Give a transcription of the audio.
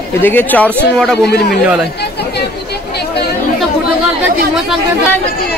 ये देखिए, 400 में वाटा बोम्बिल मिलने वाला है।